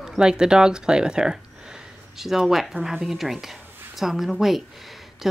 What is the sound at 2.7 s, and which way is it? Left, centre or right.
Speech, centre.